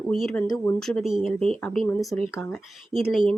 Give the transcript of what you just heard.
உயிர் வந்து ஒன்றுவது இயல்பே அப்படின்னு வந்து சொல்லியிருக்காங்க. இதில்.